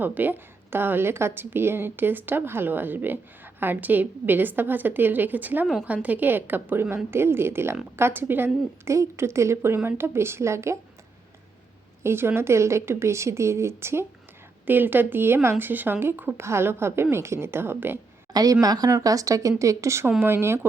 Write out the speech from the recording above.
হবে, তাহলে কাচ্চি বিরিয়ানির টেস্টটা ভালো আসবে। আর যে বেরেস্তা ভাজা তেল রেখেছিলাম ওখান থেকে 1 কাপ পরিমাণ তেল দিয়ে দিলাম। কাচ্চি বিরিয়ানিতে একটু তেলের পরিমাণটা বেশি লাগে, এই জন্য তেলটা একটু বেশি দিয়ে দিচ্ছি। তেলটা দিয়ে মাংসের সঙ্গে খুব ভালোভাবে মেখে নিতে হবে। আর এই মাখানোর কাজটা কিন্তু একটু সময় নিয়ে।